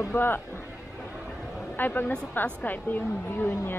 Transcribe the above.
Baba. Ay, pag nasa taas ka, ito yung view niya.